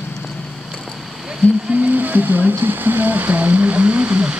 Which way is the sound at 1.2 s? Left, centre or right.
Centre.